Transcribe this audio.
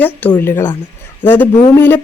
തൊഴിലുകളാണ്. അതായത് ഭൂമിയിലെ